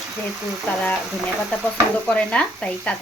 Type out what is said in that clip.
যেহেতু তারা ধনিয়া পাতা পছন্দ করে না, তাই তাদের।